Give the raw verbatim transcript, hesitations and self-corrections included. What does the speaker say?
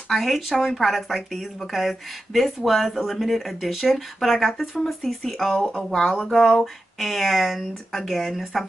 I hate showing products like these because this was a limited edition, but I got this from a C C O a while ago, and again, something